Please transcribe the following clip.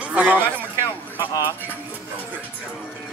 Uh-huh. Buy him a camera. Uh-uh.